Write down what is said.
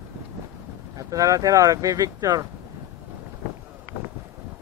Ito na lang sila, nagpi-picture.